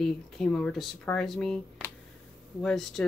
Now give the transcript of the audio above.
Came over to surprise me was